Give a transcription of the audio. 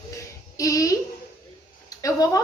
E eu vou voltar.